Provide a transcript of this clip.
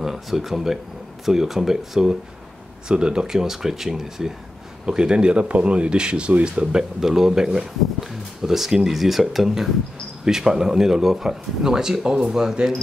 So you come back. So you come back. So the dog keep on scratching, you see. Okay, then the other problem with this Shih Tzu is the back, the lower back, right? Or the skin disease, right? Turn. Yeah. Which part now? Only the lower part? No, actually all over. Then.